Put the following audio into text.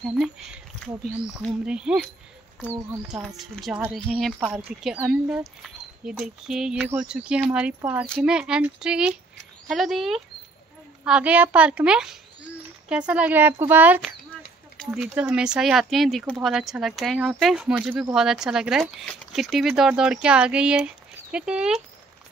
हमने तो अभी हम घूम रहे हैं, तो हम जा रहे हैं पार्क के अंदर। ये देखिए, ये हो चुकी है हमारी पार्क में एंट्री। हेलो दी, आ गए आप पार्क में? कैसा लग रहा है आपको पार्क? दी तो हमेशा ही आती हैं, दी को बहुत अच्छा लगता है यहाँ पे, मुझे भी बहुत अच्छा लग रहा है। किट्टी भी दौड़ दौड़ के आ गई है। किट्टी।